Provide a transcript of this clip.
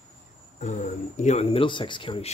You know, in the Middlesex County